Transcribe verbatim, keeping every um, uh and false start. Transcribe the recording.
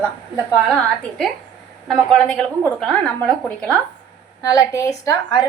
இந்த பாலை ஆற்றிட்டு நம்ம குழந்தைகளுக்கும் கொடுக்கலாம், நம்மளும் குடிக்கலாம். நல்லா டேஸ்ட்டாக அரு.